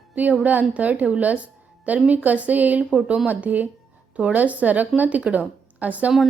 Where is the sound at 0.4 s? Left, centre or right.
Right.